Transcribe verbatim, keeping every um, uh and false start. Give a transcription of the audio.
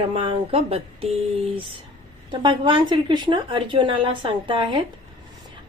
क्रमांक बत्तीस. तर भगवान श्रीकृष्ण अर्जुनाला सांगता आहेत.